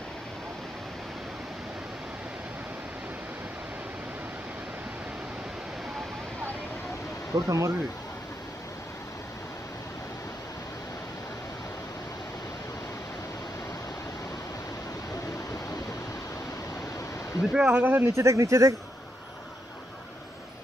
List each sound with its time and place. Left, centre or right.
7.3 s speech: right
17.4 s a sound: centre
17.6 s speech: right
18.1 s speech: right